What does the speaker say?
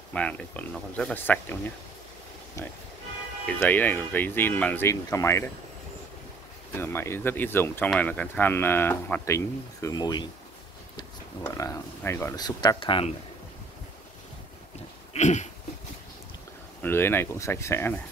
Màng thì còn nó còn rất là sạch đâu nhé. Đấy. Cái giấy này là giấy zin, màng zin cho máy đấy. Nhưng mà máy rất ít dùng. Trong này là cái than hoạt tính khử mùi, gọi là hay gọi là xúc tác than này. Lưới này cũng sạch sẽ này.